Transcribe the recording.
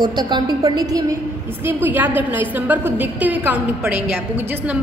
तक काउंटिंग पढ़नी थी हमें, इसलिए हमको याद रखना, इस नंबर को देखते हुए काउंटिंग पढ़ेंगे आपको, जिस नंबर।